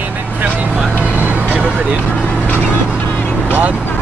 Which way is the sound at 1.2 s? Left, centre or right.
Right.